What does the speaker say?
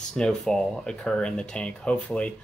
snowfall occur in the tank, hopefully.